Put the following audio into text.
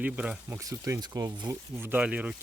Калібра Максютинського в вдалі роки.